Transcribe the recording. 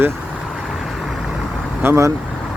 Hemen.